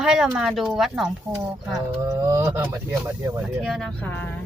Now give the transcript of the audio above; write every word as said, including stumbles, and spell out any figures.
ให้เรามาดูวัดหนองโพ เอ ค่ะ อมาเที่ยวมาเที่ยวมาเที่ยว มาเที่ยวนะคะ